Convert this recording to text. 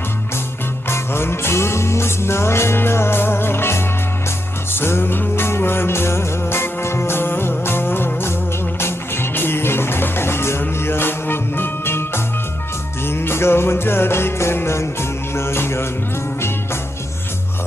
Hancur musnahlah semuanya. Impian yang murni tinggal menjadi kenang-kenanganku.